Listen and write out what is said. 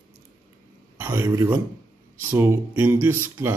Hi everyone. So in this class,